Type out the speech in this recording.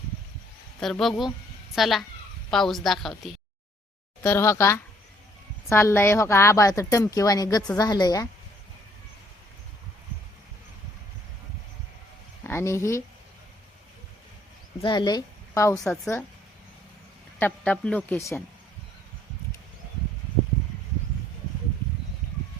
तर बघू, चला पाऊस दाखवते. तर हो का चाललंय, हो का आबाळ तर टमकीवाणी गच झालं या. आणि ही झालंय पावसाचं टपटप लोकेशन.